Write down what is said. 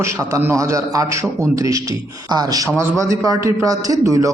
57,829টি। আর সমাজবাদী পার্টির প্রার্থী 2।